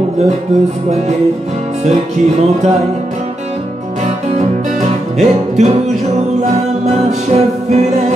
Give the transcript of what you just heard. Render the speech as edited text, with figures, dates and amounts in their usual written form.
Ne peut soigner ce qui m'entaille. Et toujours la marche funèbre.